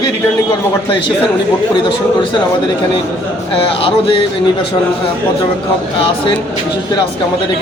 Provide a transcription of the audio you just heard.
Returning কর্মকর্তা এসেছেন, উনি ভোট পরিদর্শন করেছেন। আমাদের এখানে আরও যে নির্বাচন পর্যবেক্ষক আছেন, বিশেষ করে আজকে আমাদের।